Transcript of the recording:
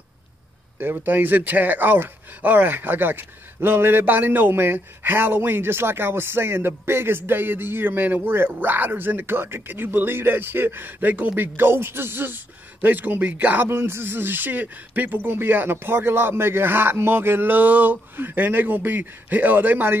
Everything's intact. All right, I got you. Let everybody know, man. Halloween, just like I was saying, the biggest day of the year, man. And we're at Riders in the Country. Can you believe that shit? They gonna be ghostesses. There's gonna be goblins and shit. People gonna be out in the parking lot making hot monkey love. And they gonna be, hell, they might